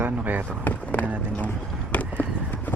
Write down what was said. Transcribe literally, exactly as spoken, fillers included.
Ano kaya to? Tingnan natin kung.